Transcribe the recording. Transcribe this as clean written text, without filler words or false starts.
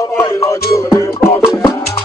Ọyịlọjọ.